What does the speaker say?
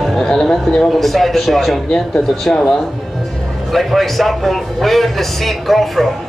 Elementy nie mogą być przyciągnięte do ciała. Like for example, where the seed come from.